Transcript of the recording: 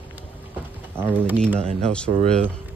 I don't really need nothing else for real.